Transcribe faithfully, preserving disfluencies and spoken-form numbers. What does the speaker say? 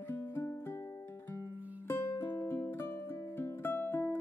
(no speech)